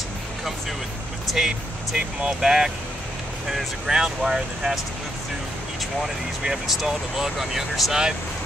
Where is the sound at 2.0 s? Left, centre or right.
Right.